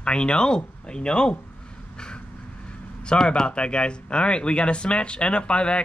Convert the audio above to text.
I know, I know. Sorry about that, guys. All right, we got a smash and a 5X.